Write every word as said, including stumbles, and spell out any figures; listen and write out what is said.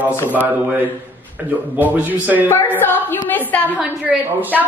Also, by the way, what was you saying? First off, you missed that hundred. Oh, that